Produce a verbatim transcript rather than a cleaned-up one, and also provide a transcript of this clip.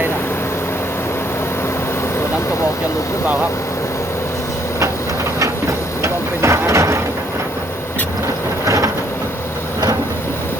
นะ ตัวนั้นก็บอกจะหลุดหรือเปล่าครับ หรือว่าเป็นอย่างนั้น